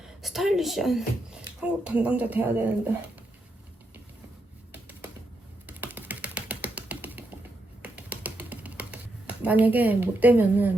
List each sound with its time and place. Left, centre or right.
0.2 s speech: centre
4.7 s typing: centre
5.6 s ratchet: centre
7.8 s a sound: centre